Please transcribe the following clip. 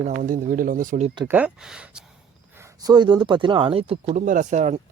நான் வந்து இந்த வீடியோவில் வந்து சொல்லிகிட்ருக்கேன். ஸோ இது வந்து பார்த்திங்கன்னா அனைத்து குடும்ப ரச.